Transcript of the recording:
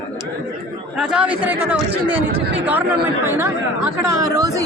ప్రజా వ్యతిరేకత వచ్చింది అని చెప్పి గవర్నమెంట్ పైన అక్కడ ఆ రోజు.